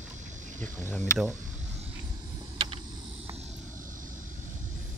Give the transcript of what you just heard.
예, 감사합니다.